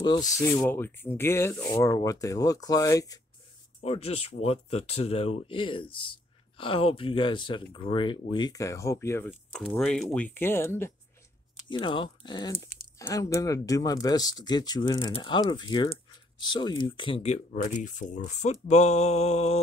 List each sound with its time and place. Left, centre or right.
0.0 s speech: centre
3.8 s speech: left; by 10.9 s centre
11.7 s speech: left